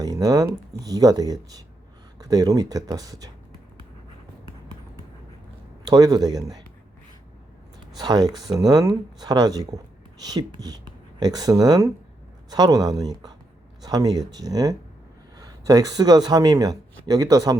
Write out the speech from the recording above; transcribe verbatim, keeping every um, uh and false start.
Y는 이가 되겠지. 그대로 밑에다 쓰자. 더해도 되겠네. 사 엑스는 사라지고 십이, x는 사로 나누니까 삼이겠지. 자, x가 삼이면 여기다 삼.